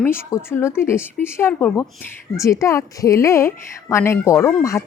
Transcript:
কচুরলতি recipe share করব, যেটা খেলে মানে গরম ভাত।